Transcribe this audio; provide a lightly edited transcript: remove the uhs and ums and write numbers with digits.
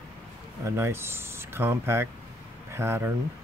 A nice compact pattern.